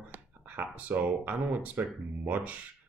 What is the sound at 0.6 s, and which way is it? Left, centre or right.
Speech, right.